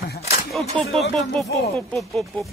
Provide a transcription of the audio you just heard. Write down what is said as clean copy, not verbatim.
أوب أوب أوب أوب أوب أوب أوب أوب.